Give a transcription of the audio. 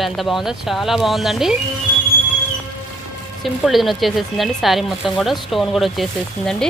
ఎంత బాగుందో, చాలా బాగుందండి. Simple design వచ్చేసేసిందండి. శారీ మొత్తం కూడా స్టోన్ కూడా వచ్చేసేసిందండి.